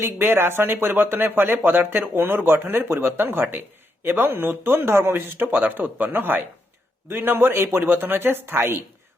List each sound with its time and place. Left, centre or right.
0.0 s speech: right